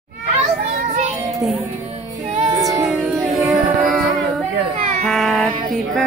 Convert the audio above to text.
Birthday to you. Happy